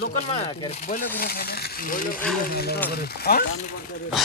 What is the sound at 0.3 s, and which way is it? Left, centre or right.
Speech, left.